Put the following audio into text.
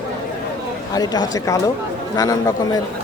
আর এটা হচ্ছে কালো। নানান রকমের।